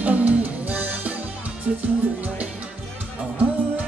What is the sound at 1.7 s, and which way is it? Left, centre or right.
Music, right.